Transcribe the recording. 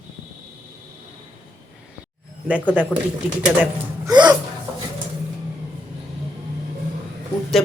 দেখো দেখো টিকটিকিটা দেখো, উঠতে।